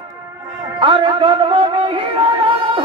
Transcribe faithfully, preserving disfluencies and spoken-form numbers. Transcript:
আর জন্ম।